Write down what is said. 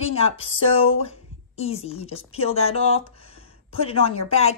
Up so easy. You just peel that off, put it on your bag.